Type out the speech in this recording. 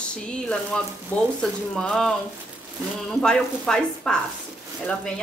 Mochila, numa bolsa de mão, não vai ocupar espaço. Ela vem